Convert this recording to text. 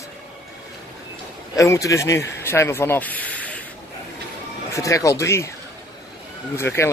En we moeten dus nu, zijn we vanaf vertrek al 3. We moeten we kennelijk.